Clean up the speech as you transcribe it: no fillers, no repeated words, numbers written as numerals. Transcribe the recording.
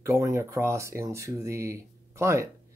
going across into the client.